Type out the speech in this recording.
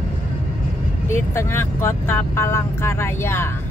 Di tengah kota Palangkaraya.